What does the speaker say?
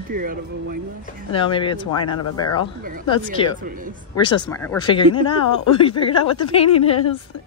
Beer out of a wine glass. No, maybe it's wine out of a barrel. Barrel. Yeah, That's cute. That's what it is. We're so smart. We're figuring it out. We figured out what the painting is.